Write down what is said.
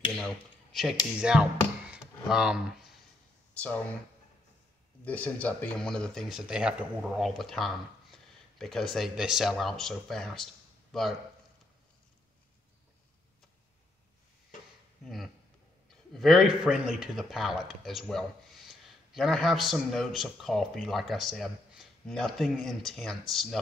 You know, check these out. So this ends up being one of the things that they have to order all the time because they sell out so fast. But very friendly to the palate as well. Gonna have some notes of coffee, like I said. Nothing intense,